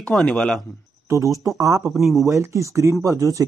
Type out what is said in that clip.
सिखवाने वाला हूं। तो दोस्तों आप अपनी मोबाइल की स्क्रीन पर जो।